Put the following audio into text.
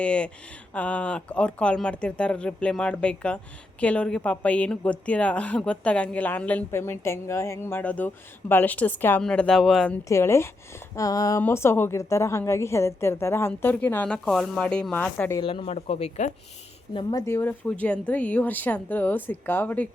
ಅವ್ರು ಕಾಲ್ ಮಾಡ್ತಿರ್ತಾರೆ, ರಿಪ್ಲೈ ಮಾಡ್ಬೇಕು. ಕೆಲವ್ರಿಗೆ ಪಾಪ ಏನು ಗೊತ್ತಾಗಂಗಿಲ್ಲ, ಆನ್ಲೈನ್ ಪೇಮೆಂಟ್ ಹೆಂಗೆ ಹೆಂಗೆ ಮಾಡೋದು, ಭಾಳಷ್ಟು ಸ್ಕ್ಯಾಮ್ ನಡ್ದಾವೆ ಅಂಥೇಳಿ ಮೋಸ ಹೋಗಿರ್ತಾರೆ. ಹಾಗಾಗಿ ಹೆದರ್ತಿರ್ತಾರೆ. ಅಂಥವ್ರಿಗೆ ನಾನು ಕಾಲ್ ಮಾಡಿ ಮಾತಾಡಿ ಎಲ್ಲನೂ ಮಾಡ್ಕೋಬೇಕು. ನಮ್ಮ ದೇವರ ಪೂಜೆ ಅಂತೂ ಈ ವರ್ಷ ಅಂತೂ ಸಿಕ್ಕಾಪಟ್ಟೆ.